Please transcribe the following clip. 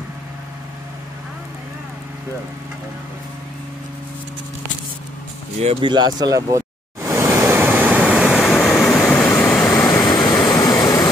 ये अभी लास्ट वाला बहुत।